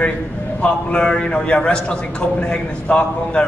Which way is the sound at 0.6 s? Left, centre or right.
Left.